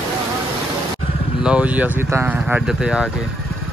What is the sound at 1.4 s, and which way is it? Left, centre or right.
Speech, centre.